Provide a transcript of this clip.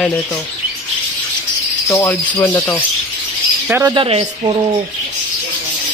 Ayan, ito. Itong Alps 1 na to. Pero the rest, puro.